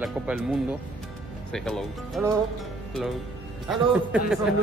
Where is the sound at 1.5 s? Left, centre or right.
Centre.